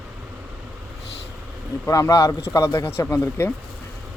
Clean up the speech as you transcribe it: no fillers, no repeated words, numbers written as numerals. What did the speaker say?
এরপর আমরা আর কিছু কালার দেখাচ্ছি আপনাদেরকে।